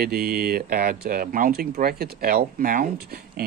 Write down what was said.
Already add a mounting bracket, L mount,